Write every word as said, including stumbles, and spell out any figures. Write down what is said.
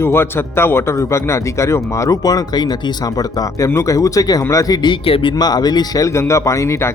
હોવા છતાં વોટર વિભાગના અધિકારીઓ મારું પણ કંઈ નથી સાંભળતા. તેમનું કહેવું છે કે હમણાંથી ડી કેબિનમાં આવેલી શેલ ગંગા પાણીની ટાંકી.